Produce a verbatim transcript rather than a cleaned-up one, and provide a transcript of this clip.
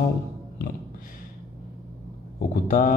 Não. Ocultar.